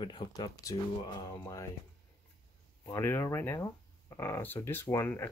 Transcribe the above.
It hooked up to my monitor right now. So this one.